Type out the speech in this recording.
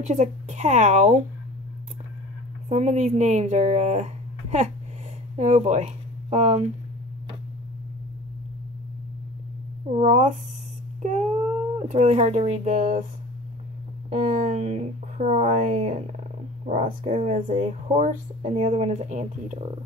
Which is a cow. Some of these names are, oh boy. Roscoe? It's really hard to read this. And Cryano. Roscoe is a horse, and the other one is an anteater.